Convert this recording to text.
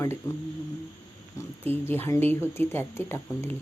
ती जी हंडी होती त्यात ती टाकून दिली.